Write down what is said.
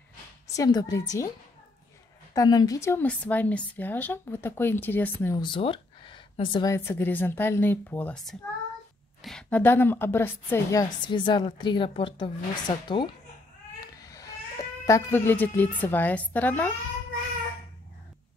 Всем добрый день! В данном видео мы с вами свяжем вот такой интересный узор, называется горизонтальные полосы. На данном образце я связала 3 раппорта в высоту. Так выглядит лицевая сторона.